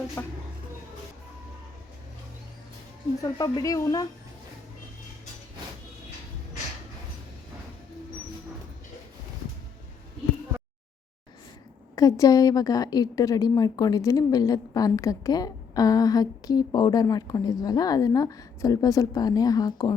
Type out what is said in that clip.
ಸ್ವಲ್ಪ ಸ್ವಲ್ಪ ಬಿಡಿ ಹೂನ. ಕಜ್ಜಾಯ ಇವಾಗ ಹಿಟ್ಟು ರೆಡಿ ಮಾಡ್ಕೊಂಡಿದ್ದೀನಿ. ಬೆಲ್ಲದ ಪಾನಕಕ್ಕೆ ಅಕ್ಕಿ ಪೌಡರ್ ಮಾಡ್ಕೊಂಡಿದ್ವಲ್ಲ, ಅದನ್ನು ಸ್ವಲ್ಪ ಸ್ವಲ್ಪನೇ ಹಾಕ್ಕೊಂಡು.